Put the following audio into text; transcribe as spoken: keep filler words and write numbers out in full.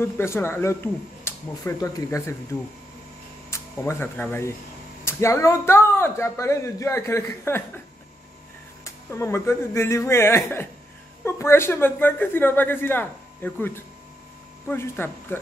Autres personnes à leur tour. Mon frère, toi qui regardes cette vidéo, commence à travailler. Il y a longtemps, tu as parlé de Dieu à quelqu'un. Maman, maintenant, tu es délivré. Hein? Faut prêcher maintenant, qu'est-ce qu'il a pas, qu'est-ce qu'il a? Écoute, pas juste ta, ta,